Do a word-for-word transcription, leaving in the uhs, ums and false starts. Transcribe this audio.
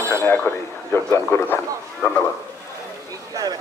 এখনই যোগদান করেছেন। ধন্যবাদ।